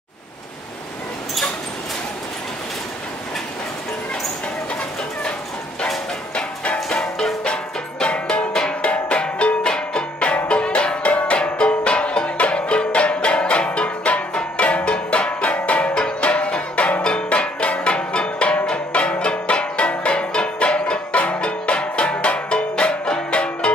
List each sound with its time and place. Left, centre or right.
6.3 s music: left
7.0 s music: centre